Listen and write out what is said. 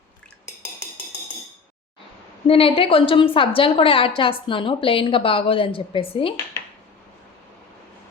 నేనైతే కొంచెం సబ్జాలు కూడా యాడ్ చేస్తున్నాను, ప్లెయిన్గా బాగోదని చెప్పేసి.